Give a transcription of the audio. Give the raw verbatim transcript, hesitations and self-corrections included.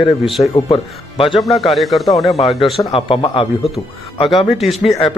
વિષય ઉપર ભાજપના કાર્યકર્તાઓને માર્ગદર્શન આપવામાં આવ્યું હતું. આગામી ત્રીસમી એપ્રિલ.